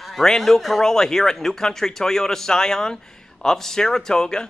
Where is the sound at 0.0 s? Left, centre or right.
Centre.